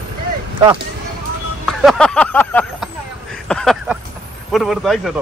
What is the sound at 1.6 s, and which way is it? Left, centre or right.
Speech, centre.